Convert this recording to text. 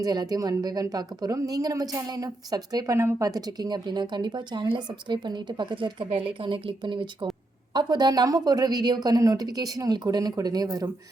எல்லாத்தையும் one by one பார்க்க போகிறோம். நீங்கள் நம்ம சேனலை இன்னும் சப்ஸ்கிரைப் பண்ணாமல் பார்த்துட்ருக்கீங்க அப்படின்னா கண்டிப்பாக சேனலை சப்ஸ்கிரைப் பண்ணிவிட்டு பக்கத்தில் இருக்க பெல் ஐக்கானை கிளிக் பண்ணி வச்சுக்கோங்க. அப்போ தான் நம்ம போடுற வீடியோக்கான நோட்டிஃபிகேஷன் உங்களுக்கு உடனுக்குடனே வரும்.